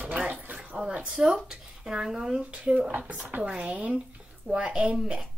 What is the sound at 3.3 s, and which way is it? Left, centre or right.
Speech, right.